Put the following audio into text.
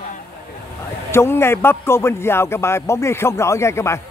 Chúng ngay bắp cô Vinh vào các bạn, bóng đi không nổi nha các bạn.